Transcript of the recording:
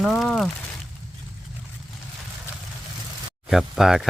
เนาะ ครับป่าค